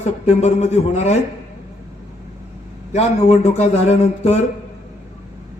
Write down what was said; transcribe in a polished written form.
सप्टेंबरमध्ये होणार आहेत. त्या निवडणुका झाल्यानंतर.